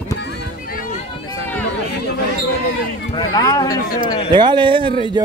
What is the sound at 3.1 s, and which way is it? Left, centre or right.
Speech, centre.